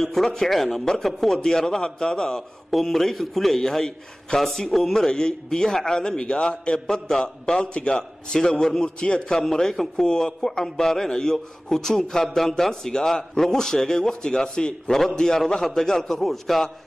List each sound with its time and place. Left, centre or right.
0.0 s a man's voice: centre
2.7 s a man's voice: centre